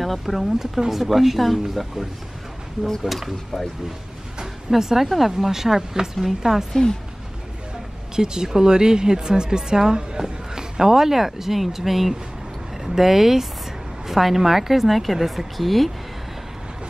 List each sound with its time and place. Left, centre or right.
0.0 s speech: centre
0.6 s a woman's voice: centre
4.6 s a woman's voice: centre
6.7 s a woman's voice: left
8.2 s a woman's voice: right; by 15.9 s centre